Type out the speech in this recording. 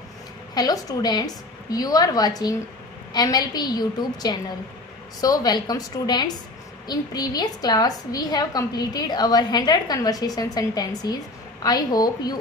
Hello students, you are watching MLP YouTube channel. So welcome students. In previous class we have completed our 100 conversation sentences. I hope you